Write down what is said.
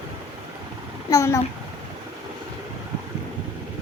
নাও নাও।